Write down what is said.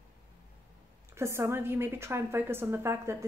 For some of you, maybe try and focus on the fact that